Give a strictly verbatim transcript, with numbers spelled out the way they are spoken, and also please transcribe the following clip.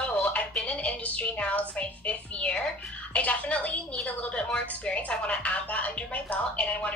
I've been in industry now, it's my fifth year. I definitely need a little bit more experience. I want to add that under my belt, and I want to